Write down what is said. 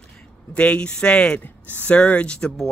They said Surge the boy.